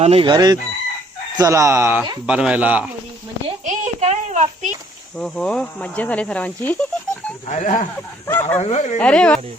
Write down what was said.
आणि घरी चला बनवायला. म्हणजे काय वागती. हो हो, मज्जा झाली सर्वांची. अरे वा.